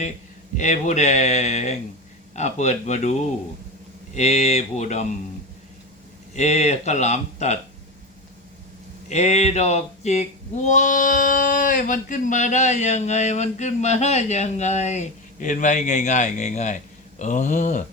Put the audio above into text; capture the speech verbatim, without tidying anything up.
เอผู้แดงอ่ะเปิดมาดู เอผู้ดำ เอกระหลามตัด เอดอกจิกว้ายมันขึ้นมาได้ยังไง มันขึ้นมาได้ยังไง เห็นไหมง่ายง่ายง่ายง่ายๆเออ